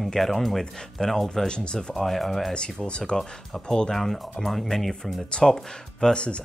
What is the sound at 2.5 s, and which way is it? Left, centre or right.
Speech, left.